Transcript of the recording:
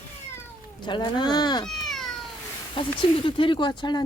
잘라나. 가서 친구들 데리고 와, 잘라나.